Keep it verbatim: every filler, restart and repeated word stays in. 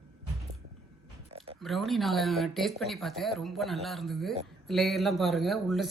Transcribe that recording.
Brownie நான் taste பண்ணி பார்த்தேன், ரொம்ப நல்லா இருந்தது. லேயர்லாம் பாருங்கள், உள்ள.